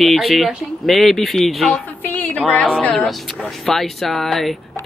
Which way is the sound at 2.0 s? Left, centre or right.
Left.